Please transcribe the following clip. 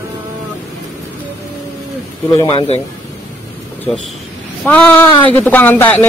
Iki lho yang mancing. Jos. Wah, iki tukang entekne.